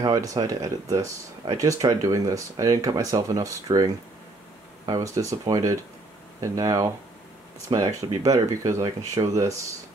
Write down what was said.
How I decided to edit this. I just tried doing this. I didn't cut myself enough string. I was disappointed, and now this might actually be better because I can show this.